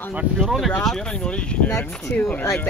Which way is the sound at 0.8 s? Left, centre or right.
Centre.